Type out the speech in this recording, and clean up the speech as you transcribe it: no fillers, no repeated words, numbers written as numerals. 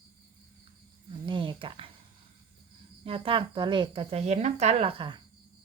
อันนี้กะ แนวทางตัวเลขก็จะเห็นน้ำกันล่ะค่ะ